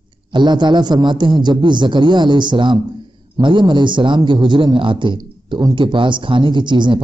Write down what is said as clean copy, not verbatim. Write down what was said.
अल्लाह ताला फरमाते हैं, जब भी ज़करिया अलैहिस्सलाम मरियम अलैहिस्सलाम के हुजरे में आते तो उनके पास खाने की चीज़ें।